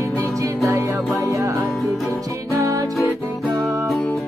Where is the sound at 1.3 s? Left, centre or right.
Right.